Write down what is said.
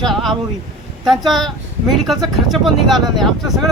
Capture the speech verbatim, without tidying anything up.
अभावी त्यांचा मेडिकलचा खर्च पण निघाला नाही. आमचं सगळं.